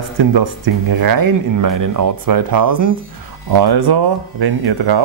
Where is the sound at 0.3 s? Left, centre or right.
Right.